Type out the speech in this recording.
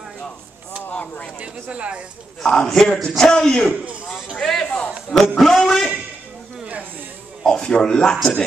I'm here to tell you the glory of your latter day.